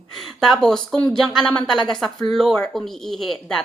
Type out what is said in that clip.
Tapos, kung diyan ka naman talaga sa floor umiihi, that